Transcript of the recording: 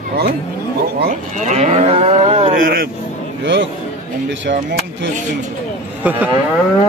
Oğlum? Oğlum? Yok. 15 yarim 14.